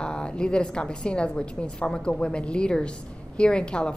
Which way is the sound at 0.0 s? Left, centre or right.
Centre.